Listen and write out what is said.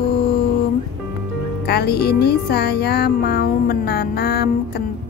Kali ini saya mau menanam.